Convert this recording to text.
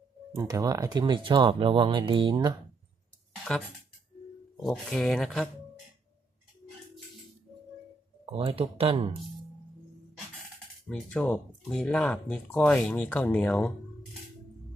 แต่ว่าไอ้ที่ไม่ชอบระวังให้ดีเนาะ ครับ โอเคนะครับ ขอให้ทุกท่าน มีโชค มีลาภ มีก้อย มีข้าวเหนียว